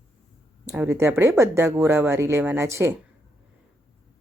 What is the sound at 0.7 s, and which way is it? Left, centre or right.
Speech, centre.